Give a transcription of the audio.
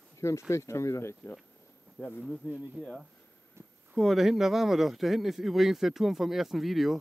Ich höre einen Specht schon wieder. Specht, ja. Ja, wir müssen hier nicht her. Guck mal, da hinten, da waren wir doch. Da hinten ist übrigens der Turm vom ersten Video.